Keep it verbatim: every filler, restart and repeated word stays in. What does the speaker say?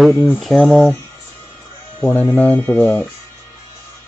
Putin camo, four ninety-nine for the.